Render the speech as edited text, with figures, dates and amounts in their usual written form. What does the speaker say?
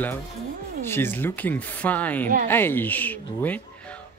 Love. She's looking fine. Yes. Aish, we.